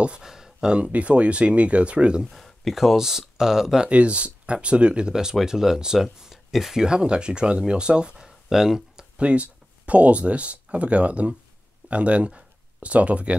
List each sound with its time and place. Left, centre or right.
0.0 s speech: centre
2.3 s speech: centre
3.9 s speech: right
8.3 s a sound: centre
9.2 s speech: right